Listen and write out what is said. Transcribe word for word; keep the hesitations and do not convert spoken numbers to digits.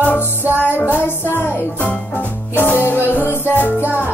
Side by side. He said, well, who's that guy?